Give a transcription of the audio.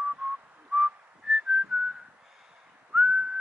(no speech)